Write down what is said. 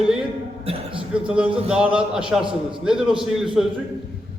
Söyleyin, sıkıntılarınızı daha rahat aşarsınız. Nedir o sihirli sözcük?